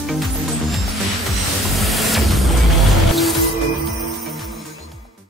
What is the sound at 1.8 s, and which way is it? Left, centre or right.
Music, centre.